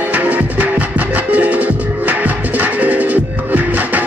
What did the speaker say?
(no speech)